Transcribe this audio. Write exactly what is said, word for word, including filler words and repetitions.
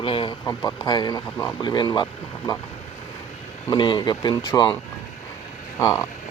แลความปลอดภัยนะครับเนาะบริเวณวัดนะครับเนาะ วันนี้ก็เป็นช่วง อ่า